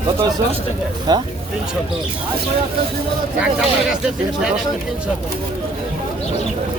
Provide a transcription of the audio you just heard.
কত হয়েছে? হ্যাঁ, 310।